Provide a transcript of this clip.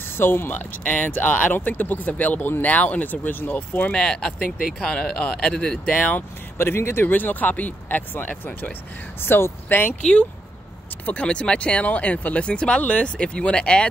So much. And I don't think the book is available now in its original format. I think they kind of edited it down. But if you can get the original copy, excellent, excellent choice. So thank you for coming to my channel and for listening to my list. If you want to add